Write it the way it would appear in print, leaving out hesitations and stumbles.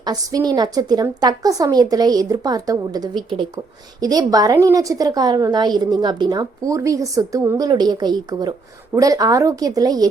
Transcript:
அஸ்வினி நட்சத்திரம் தக்க சமயத்துல எதிர்பார்த்த உதவி கிடைக்கும். இதே பரணி நட்சத்திரக்காரன் தான் இருந்தீங்க அப்படின்னா பூர்வீக சொத்து உங்களுடைய கைக்கு வரும். உடல் ஆரோக்கியத்துல